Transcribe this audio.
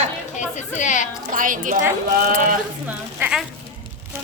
Kes sesini. Gayet. Allah. Ee.